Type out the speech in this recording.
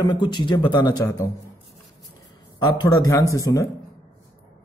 में कुछ चीजें बताना चाहता हूं, आप थोड़ा ध्यान से सुने।